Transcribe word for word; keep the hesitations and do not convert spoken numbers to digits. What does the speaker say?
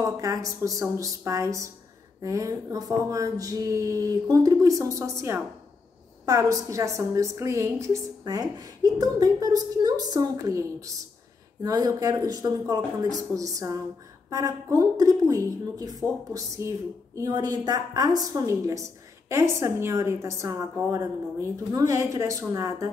Colocar à disposição dos pais, né, uma forma de contribuição social para os que já são meus clientes, né, e também para os que não são clientes. Nós, eu quero, eu estou me colocando à disposição para contribuir no que for possível em orientar as famílias. Essa minha orientação agora, no momento, não é direcionada